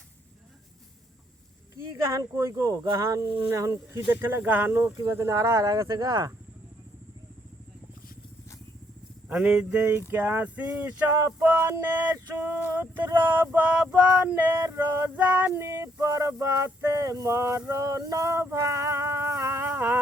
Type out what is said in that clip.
কি গাহান কই গো, গাহান এখন খিদে ঠেলে গাহানও কিবা যেন আড়া আড়া গেছে গা। আমি দেখাছি স্বপনে সূত্র ভবনে রজানি পর্বতে মরণ।